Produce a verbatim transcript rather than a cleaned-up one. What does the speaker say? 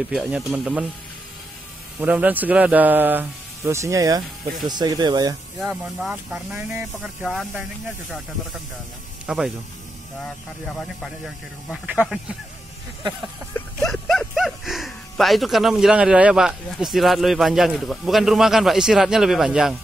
Pihaknya teman-teman. Mudah-mudahan segera ada solusinya ya, selesai gitu ya Pak ya. Ya, mohon maaf karena ini pekerjaan tekniknya juga ada terkendala. Apa itu? Ya, karyawannya banyak yang dirumahkan. Pak, itu karena menjelang hari raya Pak, ya. Istirahat lebih panjang gitu Pak. Bukan dirumahkan Pak, istirahatnya lebih panjang.